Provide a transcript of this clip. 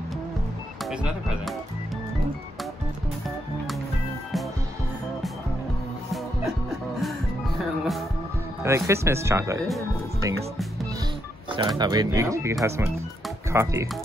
There's another present. They're like Christmas chocolate things. So I thought we could have some coffee.